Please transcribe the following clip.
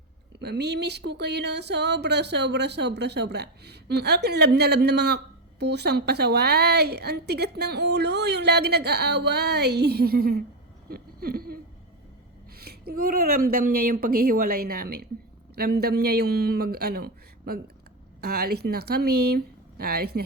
Mamimiss ko kayo ng sobra, sobra, sobra, sobra. Ang aking love na love na mga pusang pasaway. Ang tigas ng ulo, yung lagi nag-aaway. Siguro ramdam niya yung paghihiwalay namin. Ramdam niya yung aalis na kami, aalis na.